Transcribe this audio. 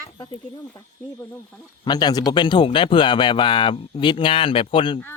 ก็คือกินนมปะ มีบ่นมเขาเนาะ มันจั่งสิบ่เป็นทุกข์ได้ เผื่อแบบว่าวิดงานแบบคน